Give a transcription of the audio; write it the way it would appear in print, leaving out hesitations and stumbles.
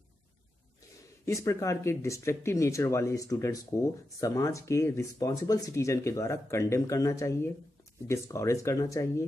इस प्रकार के डिस्ट्रक्टिव नेचर वाले स्टूडेंट्स को समाज के रिस्पॉन्सिबल सिटीजन के द्वारा कंडेम करना चाहिए, डिस्करेज करना चाहिए।